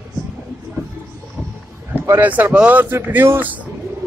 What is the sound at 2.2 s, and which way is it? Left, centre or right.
Speech, centre.